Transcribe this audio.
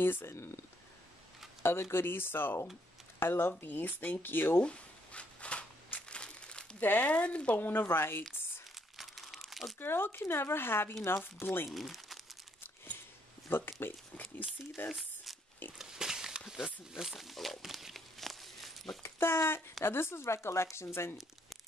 And other goodies, so I love these. Thank you. Then Bona writes, a girl can never have enough bling. Look, wait, can you see this? Put this in this envelope. Look at that. Now this is Recollections, and